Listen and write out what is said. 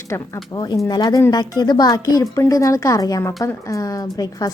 ഇഷ്ടം. അപ്പോൾ ഇന്നലെ അത് ഉണ്ടാക്കിയത് ബാക്കി ഇരിപ്പുണ്ട് എന്നാൾക്ക് അറിയാം. അപ്പം ബ്രേക്ക്ഫാസ്റ്റ്.